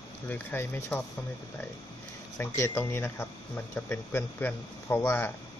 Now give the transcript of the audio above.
หรือใครไม่ชอบก็ไม่เป็นไร สังเกตตรงนี้นะครับ มันจะเป็นเปื้อนๆ เพราะว่า